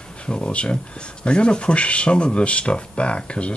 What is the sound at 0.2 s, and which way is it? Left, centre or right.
Speech, left.